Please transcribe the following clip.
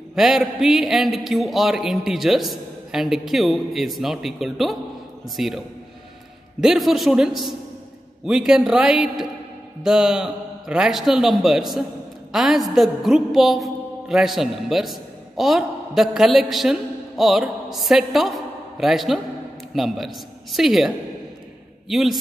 Where p and q are integers and q is not equal to 0. Therefore, students, we can write the rational numbers as the group of rational numbers or the collection or set of rational numbers. See here, you will